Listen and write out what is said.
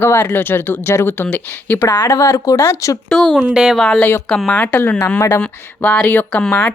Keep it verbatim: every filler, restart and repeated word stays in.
మగవారిలో జరుగు జరుగుతుంది. ఇప్పుడు ఆడవారు కూడా చుట్టూ ఉండే వాళ్ళ యొక్క మాటలు నమ్మడం, వారి యొక్క మాట.